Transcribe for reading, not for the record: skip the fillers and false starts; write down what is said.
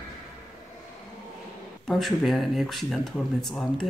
ბავშვები არიან 6-დან 12 წლამდე.